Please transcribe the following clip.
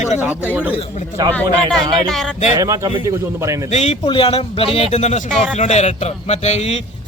ഷാബുമോനായിട്ട് ആരും ഹേമ കമ്മിറ്റിയെ കുറിച്ച് ഒന്നും പറയുന്നില്ല. ഈ പുള്ളിയാണ് ബ്ലഡി നൈറ്റ് എന്ന് പറഞ്ഞ short film director. മറ്റേ ഈ